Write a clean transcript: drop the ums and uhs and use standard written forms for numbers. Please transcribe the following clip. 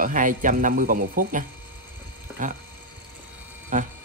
250 vòng một phút nha. Đó.